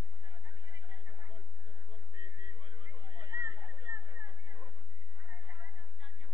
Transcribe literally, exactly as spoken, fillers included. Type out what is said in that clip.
Sí, sí, igual, igual.